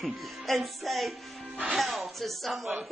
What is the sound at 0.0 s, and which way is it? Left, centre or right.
Speech, centre.